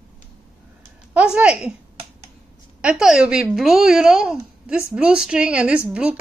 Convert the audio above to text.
I was like, I thought it would be blue, you know, this blue string and this blue